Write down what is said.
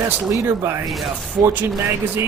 Best Leader by Fortune Magazine.